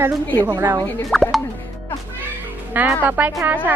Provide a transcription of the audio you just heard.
รุ่นจิ๋วของเรา ต่อไปค่ะ